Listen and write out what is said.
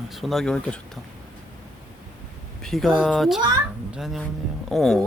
소나기 오니까 좋다. 비가 잔잔히 오네요.